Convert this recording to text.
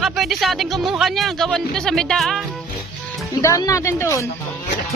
Pwede sa atin kumuha niya. Gawan dito sa may daan. Yung daan natin doon.